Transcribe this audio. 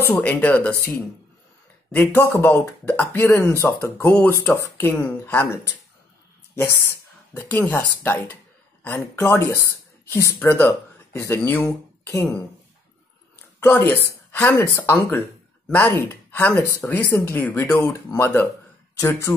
Also enter the scene. They talk about the appearance of the ghost of King Hamlet. Yes, the king has died, and Claudius, his brother, is the new king. Claudius, Hamlet's uncle, married Hamlet's recently widowed mother, Gertrude.